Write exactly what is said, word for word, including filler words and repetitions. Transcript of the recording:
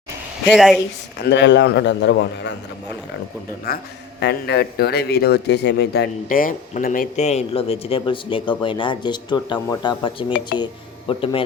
Hey guys, అందరూ ఎలా ఉన్నారు? అందరూ బాగున్నారు, అందరూ బాగున్నారు అనుకుంటున్నా. And today video వచ్చేసి ఏమిటంటే, మనమైతే ఇంట్లో వెజిటేబుల్స్ లేకపోయినా జస్ట్ టమోటా, పచ్చిమిర్చి, కొత్తిమీర.